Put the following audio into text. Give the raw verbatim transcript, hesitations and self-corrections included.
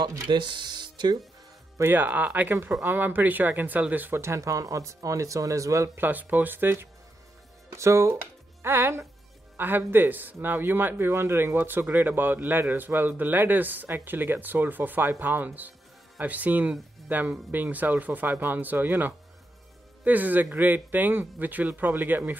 Not this too, but yeah, I, I can. Pro I'm pretty sure I can sell this for ten pounds on, on its own as well, plus postage. So, and I have this. Now you might be wondering what's so great about letters. Well, the letters actually get sold for five pounds. I've seen them being sold for five pounds. So, you know, this is a great thing which will probably get me